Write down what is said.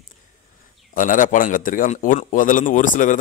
அது நிறையா பாடம் கற்றுருக்கேன். அதுலேருந்து ஒரு சில பேர்.